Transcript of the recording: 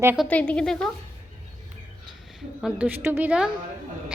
দেখো তো এদিকে দেখো, আমার দুষ্টু বিড়াল।